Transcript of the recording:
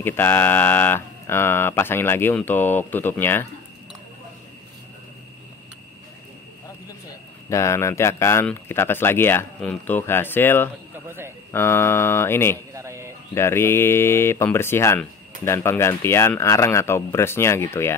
Kita pasangin lagi untuk tutupnya. Dan nanti akan kita tes lagi ya untuk hasil ini dari pembersihan dan penggantian areng atau brushnya gitu ya.